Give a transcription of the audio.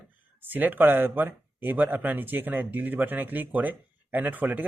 Select করার পর এবার আপনারা নিচে এখানে ডিলিট বাটনে ক্লিক করে অ্যান্ড্রয়েড ফোল্ডারটিকে।